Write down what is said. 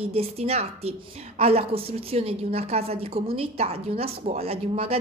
Destinati alla costruzione di una casa di comunità, di una scuola, di un magazzino.